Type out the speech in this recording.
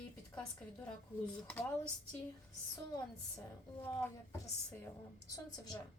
І підказка від оракулу зухвалості. Сонце. Вау, як красиво. Сонце вже.